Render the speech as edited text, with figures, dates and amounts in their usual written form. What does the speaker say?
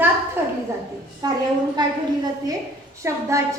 जात ठरली जाते. कार्यावरून काय ठरली जाते? शब्दाची.